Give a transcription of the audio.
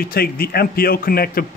You take the MPO connector,